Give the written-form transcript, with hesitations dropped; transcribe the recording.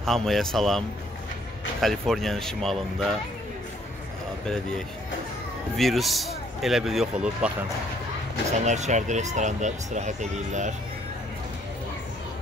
Hamıya salam. Kaliforniyanın şimalında belə deyək, virus elə bil yox olub. Baxın, insanlar içəridə restoranda istirahət eləyirlər.